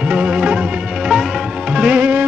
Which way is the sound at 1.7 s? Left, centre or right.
Right.